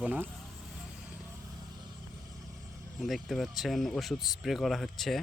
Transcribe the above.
না। দেখতে পাচ্ছেন ওষুধ স্প্রে করা হচ্ছে।